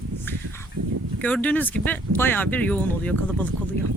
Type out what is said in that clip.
Gördüğünüz gibi bayağı bir yoğun oluyor, kalabalık oluyor.